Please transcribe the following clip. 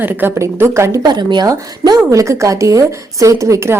இருக்கு அப்படின்னு கண்டிப்பா ரம்யா நான் உங்களுக்கு கார்த்தியை சேர்த்து வைக்கிறேன்.